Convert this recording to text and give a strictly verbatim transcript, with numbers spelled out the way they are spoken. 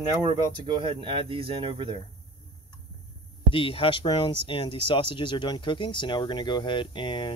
Now we're about to go ahead and add these in over there. The hash browns and the sausages are done cooking, so now we're gonna go ahead and